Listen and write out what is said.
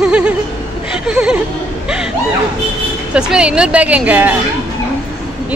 சஸ்மிதா, இன்னொரு பேக் எங்க?